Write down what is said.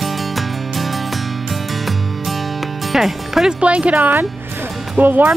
Okay, put his blanket on. We'll warm